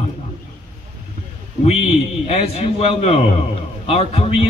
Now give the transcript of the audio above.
We, as you well know, are Korean.